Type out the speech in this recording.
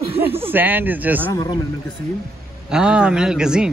Sand is just. الرمل من القصيم. من القصيم.